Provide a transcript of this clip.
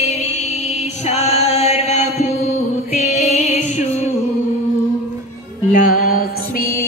સર્વભૂતેષુ Lakshmi.